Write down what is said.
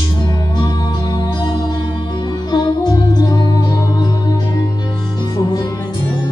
Hold on for.